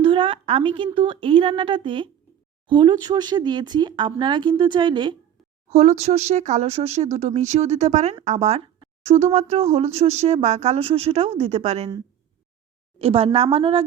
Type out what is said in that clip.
বন্ধুরা, আমি কিন্তু এই রান্নাটাতে হলুদ সর্ষে দিয়েছি, আপনারা কিন্তু চাইলে হলুদ সর্ষে কালো সর্ষে দুটো মিশিয়েও দিতে পারেন, আবার শুধুমাত্র হলুদ সর্ষে বা কালো সর্ষেটাও দিতে পারেন। এবার নামানোর আগে।